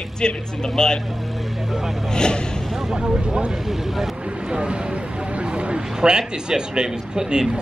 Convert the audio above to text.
Divots in the mud. Practice yesterday was putting in